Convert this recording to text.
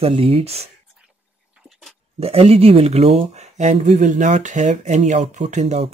The leads, the LED will glow and we will not have any output in the output.